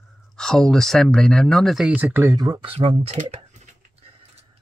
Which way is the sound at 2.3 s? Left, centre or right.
Right.